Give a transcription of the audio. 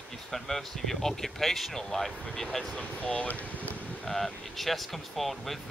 You've spent most of your occupational life with your head slung forward. Your chest comes forward with